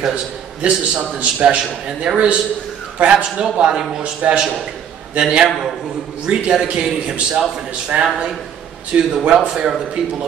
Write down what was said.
Because this is something special. And there is perhaps nobody more special than Emerald, who rededicated himself and his family to the welfare of the people.